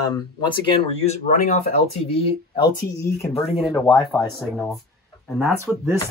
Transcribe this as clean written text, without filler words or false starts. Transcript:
Once again, we're running off of LTE, converting it into Wi-Fi signal. And that's what this